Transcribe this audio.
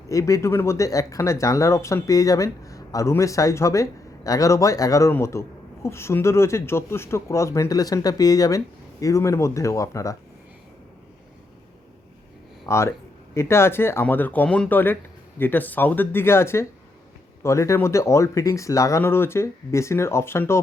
এই বেডরুমের মধ্যে একখানা জানলার অপশান পেয়ে যাবেন। আর রুমের সাইজ হবে 11 বাই 11-র মতো। খুব সুন্দর রয়েছে, যথেষ্ট ক্রস ভেন্টিলেশনটা পেয়ে যাবেন এই রুমের মধ্যেও আপনারা। আর এটা আছে আমাদের কমন টয়লেট, যেটা সাউথের দিকে আছে। টয়লেটের মধ্যে অল ফিটিংস লাগানো রয়েছে, বেসিনের অপশানটাও।